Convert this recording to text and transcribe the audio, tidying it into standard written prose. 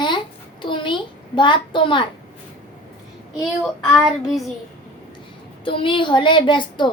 তুমি বা তোমার। You are busy. তুমি হলে ব্যস্ত।